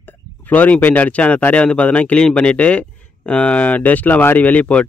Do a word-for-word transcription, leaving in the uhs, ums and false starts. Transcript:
Flooring paint அடித்து அந்த தரையை வந்து பார்த்தீங்கன்னா க்ளீன் பண்ணிவிட்டு டஸ்ட்லாம் வாரி வெளியே போட்டு.